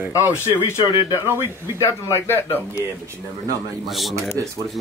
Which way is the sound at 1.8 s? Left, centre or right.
Left.